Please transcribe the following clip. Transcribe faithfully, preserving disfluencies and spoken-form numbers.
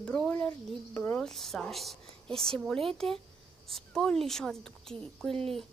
Brawler di Brawl Stars e se volete spolliciate tutti quelli.